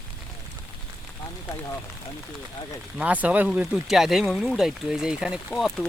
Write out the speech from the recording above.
মাছ সবাই হুগলে তুই আধেই মমিন উড়াই একটু। এই যে এখানে কত।